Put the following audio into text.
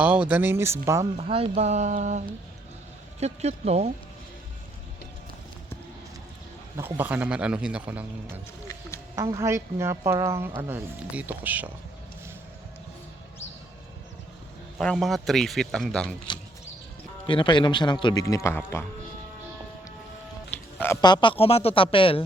Oh, the name is Bam. Hi, Bam. Cute, cute, no? Naku, baka naman anuhin ako ng ano. Ang height niya parang ano, dito ko siya. Parang mga 3 feet ang donkey. Pinapainom siya ng tubig ni Papa. Ah, Papa, kumato tapel.